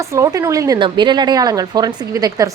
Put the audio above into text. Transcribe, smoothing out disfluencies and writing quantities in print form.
സ്ലോട്ടിനുള്ളിൽ നിന്നും വിരലടയാളങ്ങൾ ഫോറൻസിക് വിദഗ്ധർ.